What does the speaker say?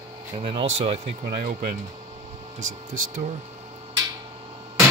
And then also, I think when I open, is it this door?